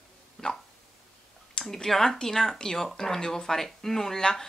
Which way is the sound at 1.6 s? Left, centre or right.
Centre.